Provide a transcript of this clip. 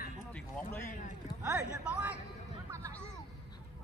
Thì có bóng đấy. Ê, nhận bóng anh.